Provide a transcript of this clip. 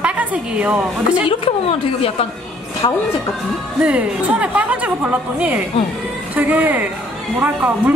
빨간색이에요. 근데 이렇게 보면 되게 약간 다홍색 같은데? 네. 처음에 빨간색을 발랐더니 되게 뭐랄까.